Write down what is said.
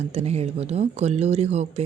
ಅಂತಲೇ ಹೇಳ್ಬೋದು. ಕೊಲ್ಲೂರಿಗೆ ಹೋಗಬೇಕು.